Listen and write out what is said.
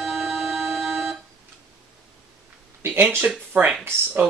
The Ancient Franks. Oh.